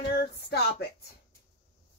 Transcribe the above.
Stop it.